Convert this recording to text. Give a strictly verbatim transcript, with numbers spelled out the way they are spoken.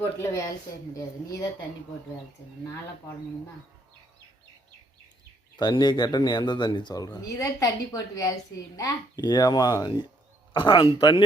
போட்டுல வேலை செய்ய முடியாது. நீ தான் தண்ணி போட்டு வேலை செய்யணும். நான்லாம் போட முடியுமா? தண்ணியை கேட்டால் நீ எந்த தண்ணி சொல்கிற? நீ தான் தண்ணி போட்டு வேலை செய்யணும்னா. ஏமா, அந்த தண்ணி.